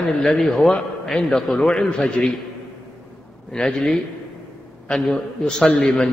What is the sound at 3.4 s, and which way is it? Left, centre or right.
A man's voice, centre.